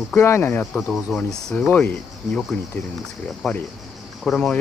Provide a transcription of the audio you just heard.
ウクライナにあった銅像にすごいよく似てるんですけど、やっぱりこれも。